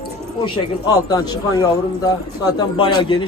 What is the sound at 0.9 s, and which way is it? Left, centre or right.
A man's voice, centre.